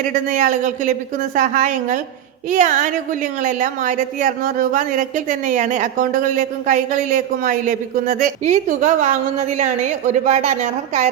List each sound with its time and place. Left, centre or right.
0.1 s a woman's voice: right